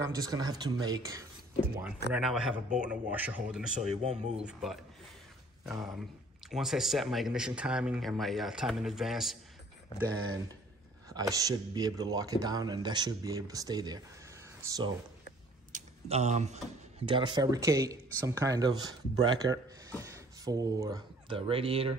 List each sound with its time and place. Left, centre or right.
0.0 s speech: centre
3.7 s speech: right
4.4 s speech: centre
11.1 s speech: centre
15.7 s speech: right